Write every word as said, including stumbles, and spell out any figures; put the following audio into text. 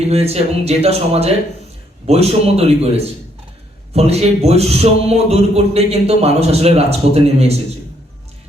হয়েছে এবং যেটা সমাজে বৈষম্য তৈরি করেছে। ফলে সেই বৈষম্য দূর করতে কিন্তু মানুষ আসলে রাজপথে নেমে এসেছে।